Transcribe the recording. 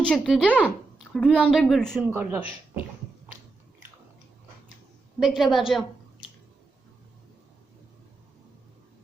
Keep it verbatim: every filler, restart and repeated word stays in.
Çekti değil mi? Rüyanda görürsün kardeş. Bekle vereceğim.